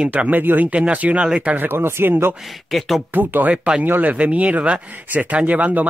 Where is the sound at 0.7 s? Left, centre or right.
Right.